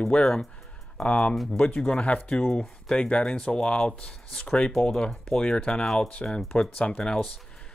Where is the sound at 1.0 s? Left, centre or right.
Left.